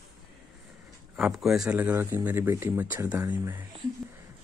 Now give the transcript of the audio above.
आपको ऐसा लग रहा है कि मेरी बेटी मच्छरदानी में है।